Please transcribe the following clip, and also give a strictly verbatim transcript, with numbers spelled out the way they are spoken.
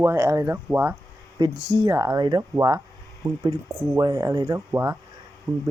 วยอะไรนักวะ เป็นเหี้ยอะไรนักวะ มึงเป็นควยอะไรนักวะ มึง